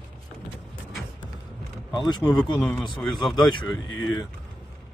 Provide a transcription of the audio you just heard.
Але ж ми виконуємо свою задачу і.